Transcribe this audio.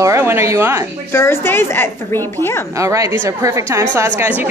Laura, when are you on? Thursdays at 3 p.m. All right, these are perfect time slots, guys. You